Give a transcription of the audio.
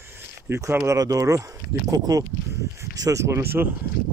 Yukarılara doğru bir koku söz konusu.